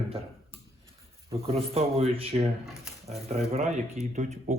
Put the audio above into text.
Використовуючи драйвера, які йдуть у